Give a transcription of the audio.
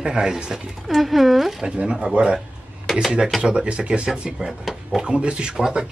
Reais esse aqui. Tá entendendo? Agora, esse daqui só, esse aqui é 150. Qualquer um desses quatro aqui.